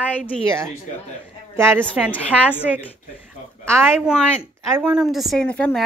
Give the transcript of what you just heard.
Idea. She's got that one. That is fantastic. I want them to stay in the family.